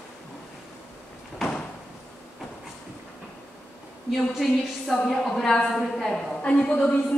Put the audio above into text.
Nie uczynisz sobie obrazu rytego, ani podobizny.